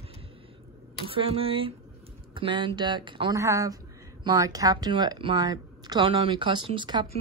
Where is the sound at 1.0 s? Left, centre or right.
Centre.